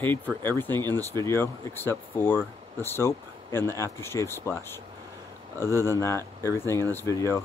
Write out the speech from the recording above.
Paid for everything in this video except for the soap and the aftershave splash. Other than that, everything in this video